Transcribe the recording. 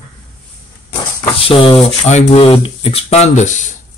So I would expand this.